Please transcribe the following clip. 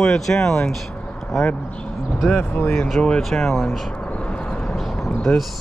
A challenge. I definitely enjoy a challenge. This